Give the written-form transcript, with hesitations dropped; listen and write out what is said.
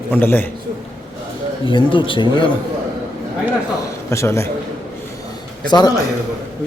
ഉണ്ടല്ലേ? എന്തോ ചെയ്യാനാ, കഷ്ടമല്ലേ സാർ?